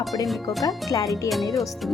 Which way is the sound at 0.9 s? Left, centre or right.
Left.